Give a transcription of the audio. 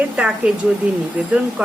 তাকে যদি নিবেদন।